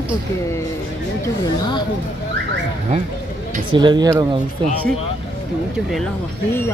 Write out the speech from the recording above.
Porque mucho relajo. Ajá. ¿Así le dijeron a usted? Sí, que mucho relajo aquí.